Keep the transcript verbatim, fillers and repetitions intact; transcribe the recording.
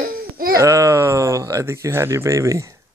Oh, I think you had your baby.